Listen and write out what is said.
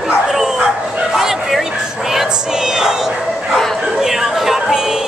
Little, kind of very prancy, you know, happy.